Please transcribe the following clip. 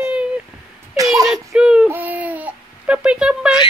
Ingat ko. Papi, come back.